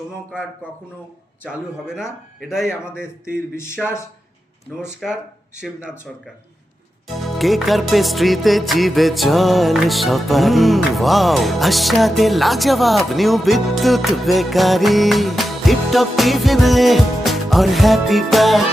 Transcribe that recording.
শ্রম কার্ড কখনো চালু হবে না, এটাই আমাদের স্থির বিশ্বাস। নমস্কার, শিবনাথ সরকার। কেক আর পেস্ট্রিতে জিভে জল সপারি, ওয়াও, আশাতে লাজবাব নিউ বিদ্যুৎ বেকারি, টিপটপ টিফিনে আর হ্যাপি।